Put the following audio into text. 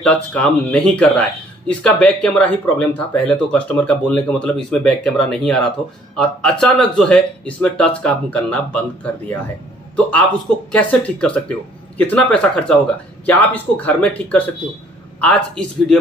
Touch काम नहीं कर रहा है। इसका बैक कैमरा ही प्रॉब्लम था पहले, तो कस्टमर का बोलने का मतलब इसमें बैक कैमरा नहीं आ रहा था और अचानक जो है इसमें टच काम करना बंद कर दिया है। तो आप उसको कैसे ठीक कर सकते हो, कितना पैसा खर्चा होगा, क्या आप इसको घर में ठीक कर सकते हो, आज इस वीडियो।